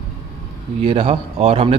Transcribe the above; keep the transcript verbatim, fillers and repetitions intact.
ये रहा। और हमने।